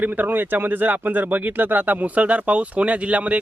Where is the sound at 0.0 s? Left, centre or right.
Right.